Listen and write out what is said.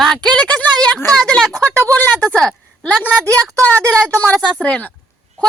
हा, केली कस नाही? एक तोळा दिलाय, खोटं बोलणार तसं. लग्नात एक तोळा दिलाय तुम्हाला सासऱ्यानं.